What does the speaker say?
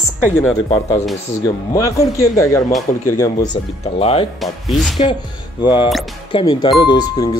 Qisqagina reportajimiz sizga ma'qul keldi. Agar ma'qul kelgan bo'lsa, bitta like, подписка va kommentariyada o'z fikringizni.